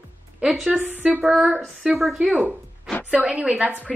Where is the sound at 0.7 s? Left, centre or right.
Right.